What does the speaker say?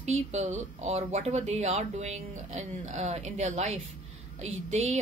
People or whatever they are doing in their life, they